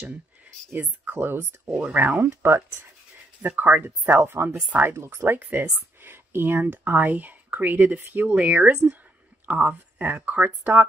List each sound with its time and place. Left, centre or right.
1.1 s speech: right
1.7 s speech: centre
2.0 s speech: right
2.4 s speech: right
3.4 s speech: right
4.9 s speech: right